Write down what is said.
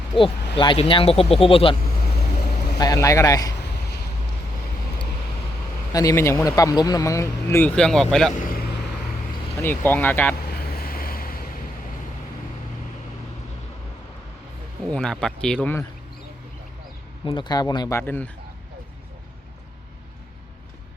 โอ้หลายจุดยางบ่ครบบ่ครบบ่ถ้วน หลายอันหลายก็ได้ อันนี้มันอย่างมันปั๊มล้มนะมันลือเครื่องออกไปแล้ว อันนี้กองอากาศ โอ้หน้าปัดเจล้มมัน มูลค่าบ่หน่อยบาทเด่น